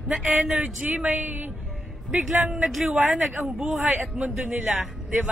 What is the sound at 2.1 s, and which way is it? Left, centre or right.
A man's voice, centre.